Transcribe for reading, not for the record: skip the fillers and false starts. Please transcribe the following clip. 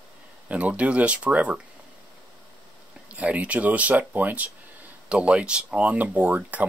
And it'll do this forever. At each of those set points, the lights on the board come